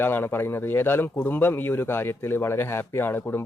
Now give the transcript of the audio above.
എന്നാണ് പറയുന്നത്. ഏതായാലും കുടുംബം ഈ ഒരു കാര്യത്തിൽ വളരെ ഹാപ്പിയാണ്. കുടുംബം.